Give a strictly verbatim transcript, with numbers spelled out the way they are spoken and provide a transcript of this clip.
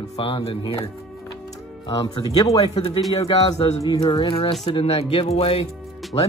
Find in here. Um, for the giveaway for the video, guys, those of you who are interested in that giveaway, let